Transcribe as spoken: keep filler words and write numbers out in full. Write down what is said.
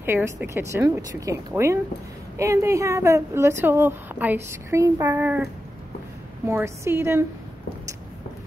Here's the kitchen, which we can't go in. And they have a little ice cream bar, more seating.